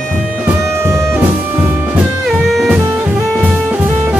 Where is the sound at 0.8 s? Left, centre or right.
Right.